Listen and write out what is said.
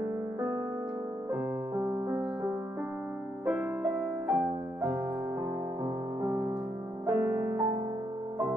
(no speech)